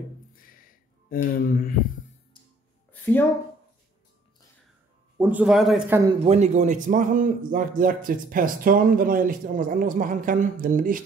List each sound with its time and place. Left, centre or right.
1.1 s music: left
2.9 s a sound: centre
5.1 s a man's voice: centre
6.2 s speech: right